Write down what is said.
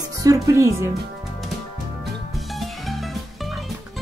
В сюрпризе.